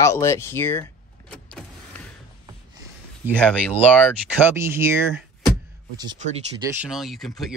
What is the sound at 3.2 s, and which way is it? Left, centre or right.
Speech, centre.